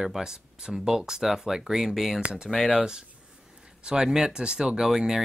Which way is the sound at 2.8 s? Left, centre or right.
Centre.